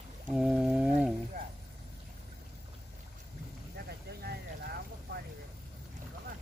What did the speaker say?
อ๋อ